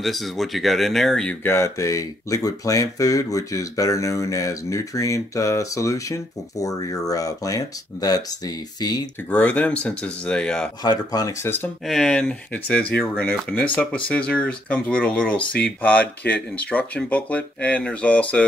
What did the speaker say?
This is what you got in there. You've got a liquid plant food, which is better known as nutrient solution for your plants. That's the feed to grow them, since this is a hydroponic system. And it says here we're going to open this up with scissors. Comes with a little Seedpod kit instruction booklet. And there's also